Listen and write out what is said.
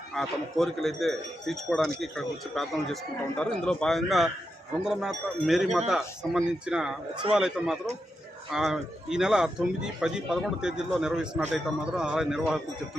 తమ కోరికలు అయితే తీర్చుకోవడానికి ఇక్కడికి వచ్చి ప్రార్థనలు చేసుకుంటూ ఉంటారు. ఇందులో భాగంగా వృందల మాత మేరీమాత సంబంధించిన ఉత్సవాలు అయితే మాత్రం ఈ నెల 9, 10, 11 తేదీల్లో నిర్వహిస్తున్నట్టయితే మాత్రం ఆలయ నిర్వాహకులు చెప్తున్నారు.